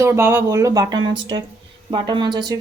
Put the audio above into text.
ওর বাবা বললো বাটা মাছ আছে।